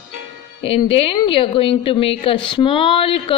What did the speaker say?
And then you are going to make a small